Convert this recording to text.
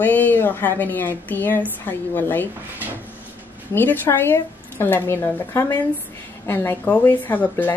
Way or have any ideas how you would like me to try it, and let me know in the comments. And like always, have a blessed